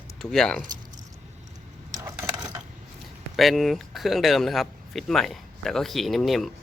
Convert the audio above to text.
ทุกอย่าง เป็นเครื่องเดิมนะครับ ฟิตใหม่ แต่ก็ขี่นิ่มๆ